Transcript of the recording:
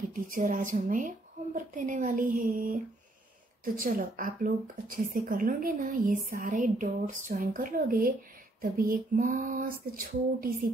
Teacher आज हमें homework देने वाली है। तो चलो आप लोग अच्छे से कर लोगे ना, ये सारे डॉट्स ज्वाइन कर लोगे, तभी एक मस्त छोटी सी।